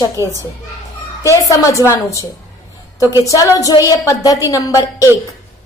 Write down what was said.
શકે છે તે સમજવાનું છે. તો કે ચલો જોઈએ પદ્ધતિ નંબર 1.